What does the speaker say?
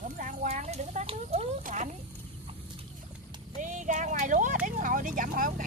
Cũng đàng hoàng đi, đừng có tát nước ướt lạnh. Đi ra ngoài lúa đến hồi đi dặm hồi ông.